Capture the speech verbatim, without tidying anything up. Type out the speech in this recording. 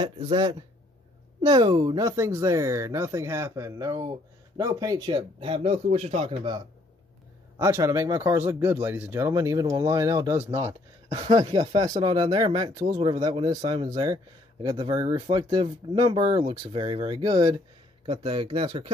Is that? No, nothing's there. Nothing happened. No, no paint chip. Have no clue what you're talking about. I try to make my cars look good, ladies and gentlemen, even when Lionel does not. I got Fastenal down there, Mac Tools, whatever that one is, Simon's there. I got the very reflective number, looks very, very good. Got the NASCAR.